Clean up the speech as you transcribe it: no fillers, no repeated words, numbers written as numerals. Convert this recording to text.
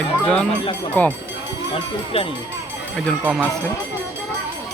একজন কম, একজন কম আছে।